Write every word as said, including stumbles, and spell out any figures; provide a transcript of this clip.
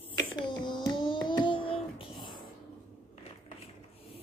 Six.